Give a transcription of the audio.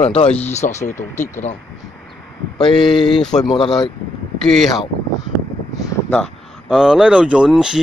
能都係20歲多啲个咯，被分母到个过后，那，来到运气。